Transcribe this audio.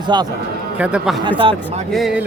খেতে পাওয়া।